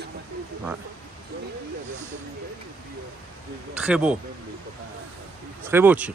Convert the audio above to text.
Ouais. Très beau. Très beau tir.